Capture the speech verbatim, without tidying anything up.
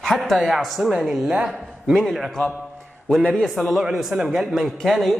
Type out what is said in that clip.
حتى يعصمني الله من العقاب. والنبي صلى الله عليه وسلم قال: من كان.